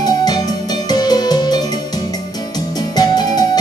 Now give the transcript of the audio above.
(no speech)